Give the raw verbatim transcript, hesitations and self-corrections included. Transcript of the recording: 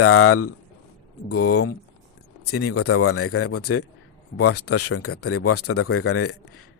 চাল, গম, চিনি কথা বলা না, এখানে হচ্ছে বস্তার সংখ্যা। তাহলে বস্তা দেখো এখানে।